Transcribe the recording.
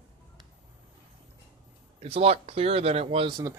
It's a lot clearer than it was in the